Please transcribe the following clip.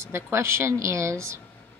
The question is,